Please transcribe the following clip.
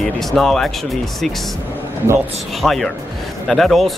It is now actually 6 knots higher. And that also